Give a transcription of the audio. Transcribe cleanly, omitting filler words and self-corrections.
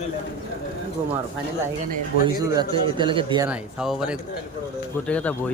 কি ক'ম আৰু, ফাইনেলি আহি কেনে বহিছোঁ ইয়াতে, এতিয়ালৈকে দিয়া নাই। চাব পাৰে গোটেইকেইটা বহি।